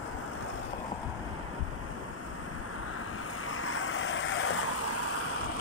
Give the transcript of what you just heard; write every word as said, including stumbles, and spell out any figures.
(no speech)